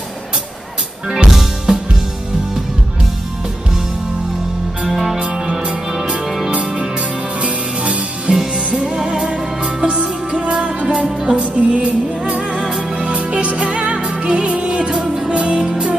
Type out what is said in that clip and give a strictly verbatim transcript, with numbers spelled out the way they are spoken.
Egyszer a szikrát vett az éjjel, és elkét a végtelen.